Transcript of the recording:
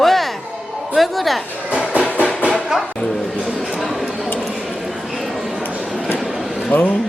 왜? 왜 그래?